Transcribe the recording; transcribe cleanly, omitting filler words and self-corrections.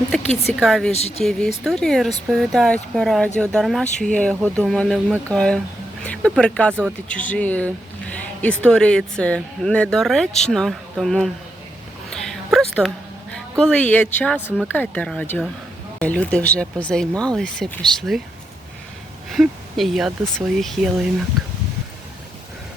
Такі цікаві життєві історії розповідають по радіо, дарма що я його вдома не вмикаю. Ну, переказувати чужі історії — це недоречно, тому просто коли є час, вмикайте радіо. Люди вже позаймалися, пішли. І я до своїх ялинок.